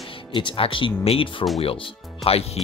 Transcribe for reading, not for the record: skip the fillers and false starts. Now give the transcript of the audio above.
It's actually made for wheels. High heat.